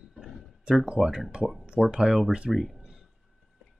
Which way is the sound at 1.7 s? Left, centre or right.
Centre.